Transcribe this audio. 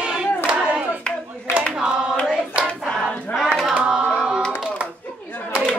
慶賀你生辰快樂。